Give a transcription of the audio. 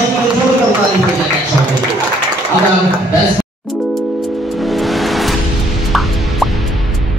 জোরে করতালি হয়ে যাক একসঙ্গে। আমরা।